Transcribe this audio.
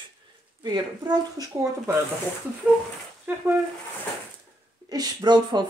Weer brood gescoord op maandagochtend vroeg, zeg maar. Is brood van